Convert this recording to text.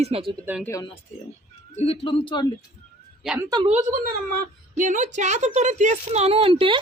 తీసిన చూపిద్దాం, ఇంకేమన్నా వస్తాయో. ఇది ఇట్లుంది చూడండి, ఎంత లూజుగా ఉందనమ్మా. నేను చేతులతోనే తీస్తున్నాను అంటే.